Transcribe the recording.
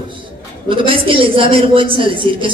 Lo que pasa es que les da vergüenza decir que